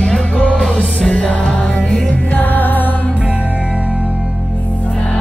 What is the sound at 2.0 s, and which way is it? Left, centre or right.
Music, left.